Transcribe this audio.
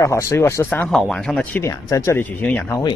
2号，10月13号晚上的7点，在这里举行演唱会。